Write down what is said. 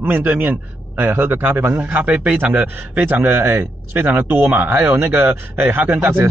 面对面，喝个咖啡，反正咖啡非常的非常的非常的多嘛。还有那个哈根达斯。